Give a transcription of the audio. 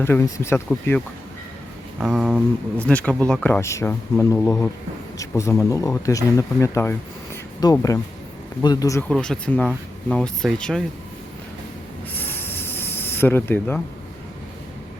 Гривень 70 копійок. Знижка була краща минулого чи позаминулого тижня, не пам'ятаю. Добре, буде дуже хороша ціна на ось цей чай. З середи, да?